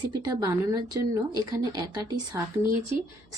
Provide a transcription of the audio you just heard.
রেসিপিটা বানানোর জন্য এখানে একাটি শাক নিয়েছি।